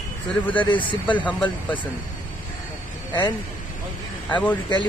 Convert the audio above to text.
Surya Furtado is simple, humble person. And I want to tell you.